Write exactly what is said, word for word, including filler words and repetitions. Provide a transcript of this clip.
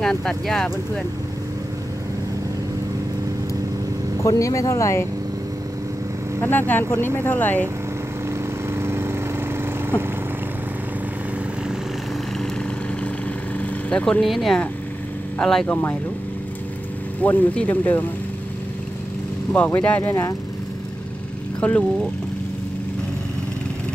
งานตัดหญ้าเพื่อนๆ คนนี้ไม่เท่าไหร่ พนักงานคนนี้ไม่เท่าไหร่ แต่คนนี้เนี่ย อะไรก็ไม่รู้ วนอยู่ที่เดิมๆ บอกไม่ได้ด้วยนะ เขารู้